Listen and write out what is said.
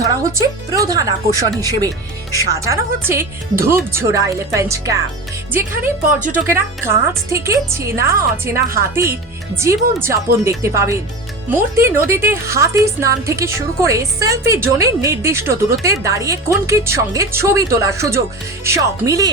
ধরা হচ্ছে প্রধান আকর্ষণ হিসেবে। সাজানো হচ্ছে ধূপঝোড়া এলিফ্যান্ট ক্যাম্প, যেখানে পর্যটকেরা কাছ থেকে চেনা অচেনা হাতির জীবন যাপন দেখতে পাবেন। মূর্তি নদীতে হাতি স্নান থেকে শুরু করে সেলফি জোনে নির্দিষ্ট দূরত্বে দাঁড়িয়ে কুনকির সঙ্গে ছবি তোলার সুযোগ, সব মিলিয়ে।